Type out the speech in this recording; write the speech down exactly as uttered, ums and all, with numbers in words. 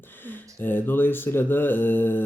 Evet. E, dolayısıyla da e,